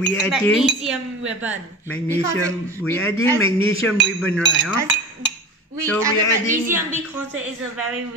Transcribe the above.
We add in magnesium ribbon. Magnesium. We add in magnesium ribbon, right? Huh? So we added magnesium because it is a very